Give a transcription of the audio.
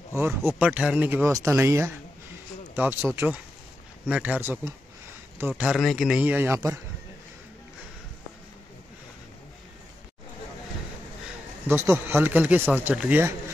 और ऊपर ठहरने की व्यवस्था नहीं है, तो आप सोचो मैं ठहर सकूं, तो ठहरने की नहीं है यहाँ पर। दोस्तों हल्के हल्के सांस चढ़ रही है।